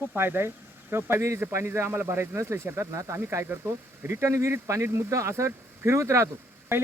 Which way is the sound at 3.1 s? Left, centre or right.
Right.